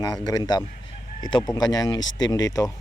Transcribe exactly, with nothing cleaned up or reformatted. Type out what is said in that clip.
Green Thumb. Ito pong kanyang stem dito.